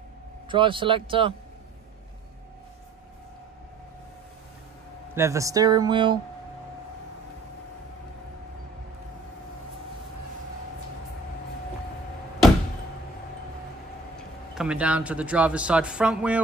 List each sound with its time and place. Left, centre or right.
0.5 s speech: centre
5.1 s speech: centre
14.1 s speech: centre